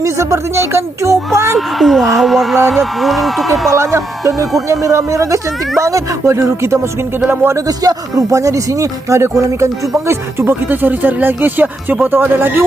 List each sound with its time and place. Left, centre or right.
0.0 s speech: right
1.5 s speech: centre
3.8 s speech: right
7.7 s speech: right
10.1 s speech: right